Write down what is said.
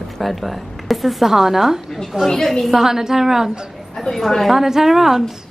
Thread work. This is Sahana. Oh, you don't mean Sahana, turn around. Sahana, turn around.